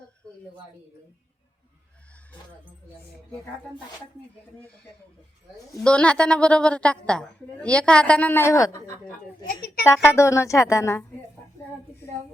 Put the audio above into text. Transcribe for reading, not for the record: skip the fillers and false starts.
दोन हाताना बरोबर टाकता, एका हाताना नाही होत. टाका दोनच हाताना.